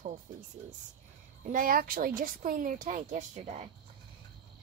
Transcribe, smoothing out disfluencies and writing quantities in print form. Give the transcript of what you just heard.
Feces. And I actually just cleaned their tank yesterday.